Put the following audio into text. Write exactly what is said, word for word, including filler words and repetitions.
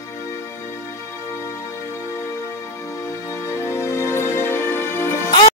(no speech)